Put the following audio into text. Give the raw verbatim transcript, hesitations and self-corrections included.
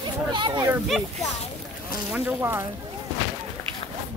I wonder why.